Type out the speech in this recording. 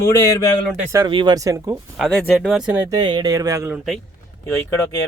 మూడే ఎయిర్ బ్యాగులు ఉంటాయి సార్ వి వర్షన్కు. అదే జెడ్ వర్షన్ అయితే 7 ఎయిర్ బ్యాగులు ఉంటాయి. ఇగో ఇక్కడ ఒక ఎయిర్.